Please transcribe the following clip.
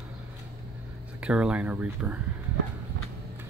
It's a Carolina Reaper.